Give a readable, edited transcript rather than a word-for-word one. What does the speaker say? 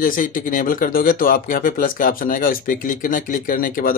जैसे ही टिक इनेबल कर दोगे तो आपको यहाँ पे प्लस का ऑप्शन आएगा, इस पर क्लिक करना। क्लिक करने के बाद।